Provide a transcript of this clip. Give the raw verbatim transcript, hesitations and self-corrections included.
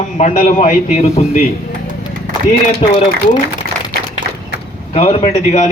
మండలము అయి తీరుతుంది. తీరేంత వరకు గవర్నమెంట్ దిగాలి.